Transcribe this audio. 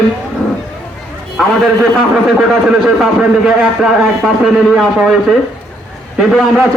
আমাদের যে 5% কোটা ছিল সেই 5% থেকে 1% নিয়ে আসা হয়েছে, কিন্তু আমরা।